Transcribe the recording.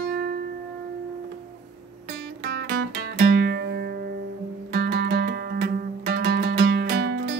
(no speech)